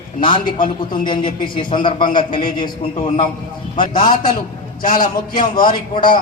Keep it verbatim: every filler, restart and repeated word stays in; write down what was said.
నాంది పలుకుతుంది అని చెప్పేసి ఈ సందర్భంగా తెలియజేసుకుంటూ ఉన్నాం. మరి దాతలు చాలా ముఖ్యం, వారికి కూడా.